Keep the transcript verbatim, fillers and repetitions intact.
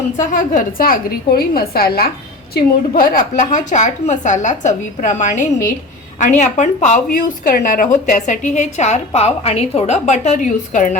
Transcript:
आमचा हा घरचा आगरी कोळी मसाला, चिमूटभर आपला हा चाट मसाला, चवीप्रमाणे मीठ आणि आपण पाव यूज करणार आहोत, त्यासाठी हे चार पाव आणि थोडं बटर यूज करणार.